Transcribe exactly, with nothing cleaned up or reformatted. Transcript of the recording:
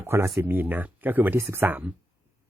คนราศีมีนนะก็คือวันที่ สิบสาม